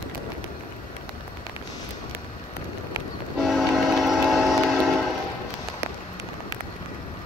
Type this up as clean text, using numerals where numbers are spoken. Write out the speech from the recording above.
(no speech)